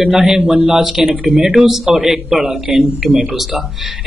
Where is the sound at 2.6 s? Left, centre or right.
Right.